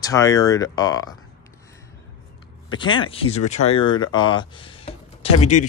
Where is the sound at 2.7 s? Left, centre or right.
Left.